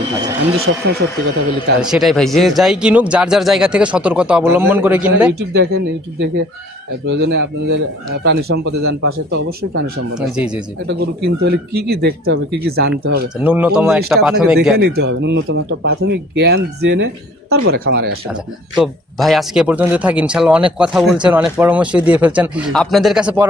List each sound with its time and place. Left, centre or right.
0.7 s speech: right
1.8 s speech: centre
5.3 s speech: right
10.2 s speech: centre
10.8 s speech: right
13.4 s speech: centre
14.8 s speech: right
18.8 s speech: centre